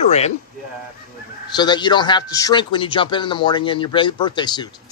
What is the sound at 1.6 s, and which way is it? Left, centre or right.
Speech, centre.